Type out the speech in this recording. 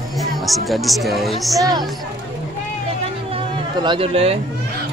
Masih gadis guys. Itu aja deh.